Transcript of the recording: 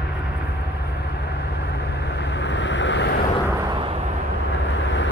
(no speech)